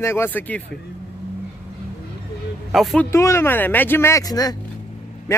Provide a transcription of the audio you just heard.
Negócio aqui, filho. É o futuro, mano. É Mad Max, né? Minha